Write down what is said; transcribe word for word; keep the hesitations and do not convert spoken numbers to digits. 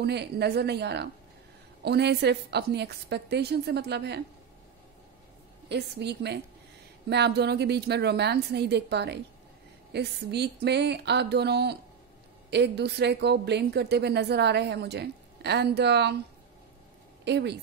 उन्हें नजर नहीं आ रहा, उन्हें सिर्फ अपनी एक्सपेक्टेशन से मतलब है। इस वीक में मैं आप दोनों के बीच में रोमांस नहीं देख पा रही। इस वीक में आप दोनों एक दूसरे को ब्लेम करते हुए नजर आ रहे हैं मुझे। And Aries.